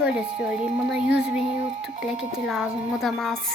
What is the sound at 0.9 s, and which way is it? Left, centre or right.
Speech, centre.